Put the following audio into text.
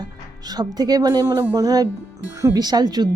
সব থেকে মানে মানে মনে হয় বিশাল যুদ্ধ।